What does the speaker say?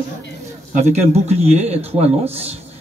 Avec un bouclier et trois lances.